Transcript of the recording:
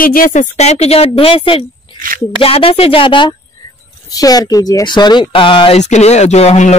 कीजिए, सब्सक्राइब कीजिए और ढेर से ज्यादा से ज्यादा शेयर कीजिए। सॉरी इसके लिए जो हम लोग।